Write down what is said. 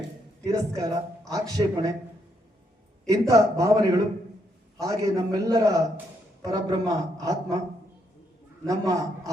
ತಿರಸ್ಕಾರ, ಆಕ್ಷೇಪಣೆ, ಇಂಥ ಭಾವನೆಗಳು. ಹಾಗೆ ನಮ್ಮೆಲ್ಲರ ಪರಬ್ರಹ್ಮ ಆತ್ಮ, ನಮ್ಮ.